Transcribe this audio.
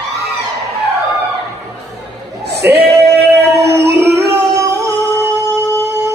Se burló.